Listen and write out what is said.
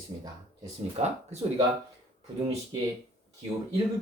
있습니다. 됐습니까? 그래서 우리가 부등식의 기호를 읽을